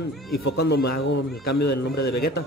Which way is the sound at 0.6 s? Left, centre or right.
Left.